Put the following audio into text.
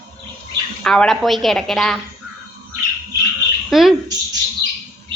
അവിടെ പോയി കിടക്കടാ.